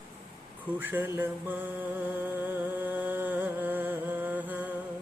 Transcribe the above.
కుశలమా.